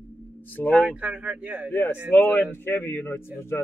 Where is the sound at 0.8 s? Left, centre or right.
Right.